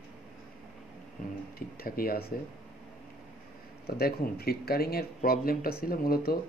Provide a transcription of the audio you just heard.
ঠিকঠাকই আছে। তো দেখুন, ফ্লিকারিংয়ের প্রবলেমটা ছিল মূলত।